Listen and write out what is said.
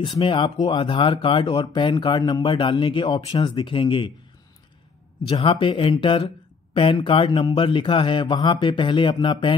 इसमें आपको आधार कार्ड और pan card number डालने के ऑप्शंस दिखेंगे। जहां पे enter pan card number लिखा है वहां पे पहले अपना पैन।